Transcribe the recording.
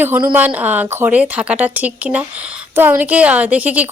হনুমান ঘরে থাকাটা ঠিক কিনা। তো অনেকে দেখি কি।